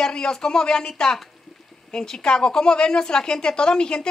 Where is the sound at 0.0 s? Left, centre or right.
Left.